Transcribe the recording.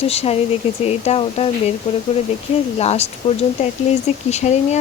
শাড়ি দেখেছি, এটা ওটা বের করে করে দেখে লাস্ট পর্যন্ত অ্যাটলিস্ট যে কী শাড়ি নিয়ে।